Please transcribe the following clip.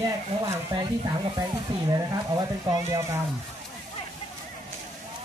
แยกระหว่างแปลงที่ 3 กับแปลงที่ 4 เลยนะครับ เอาไว้เป็นกองเดียวกัน